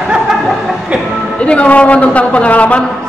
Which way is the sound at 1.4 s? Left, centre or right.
Left.